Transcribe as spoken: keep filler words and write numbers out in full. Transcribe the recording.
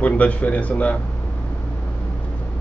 Não dá diferença na.